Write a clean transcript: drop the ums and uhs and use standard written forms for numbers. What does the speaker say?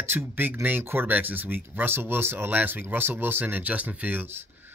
Two big name quarterbacks this week, Russell Wilson, or last week, Russell Wilson and Justin Fields.